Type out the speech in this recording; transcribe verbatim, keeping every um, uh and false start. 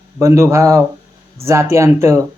बंधुभाव, जात्यांत.